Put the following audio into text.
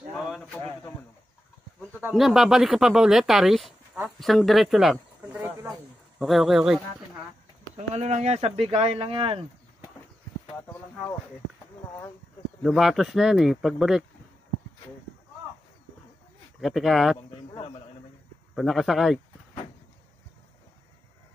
Oo, ano, pabuntutan mo lang. Hindi, babalik ka pa ba ulit, Taris? Isang diretso lang. Diretso lang. Okay. Isang ano lang yan, sa bigayan lang yan. Bata walang hawak eh. Lubatos na yan eh, pagbalik. Teka, teka ha. Pag nakasakay.